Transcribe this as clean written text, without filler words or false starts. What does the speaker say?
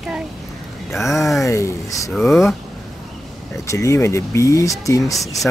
Die. Die. So actually when the bee stings